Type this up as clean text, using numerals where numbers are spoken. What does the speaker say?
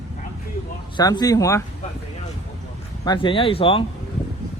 3-4 หัว บ้านเสียยาวอีกสอง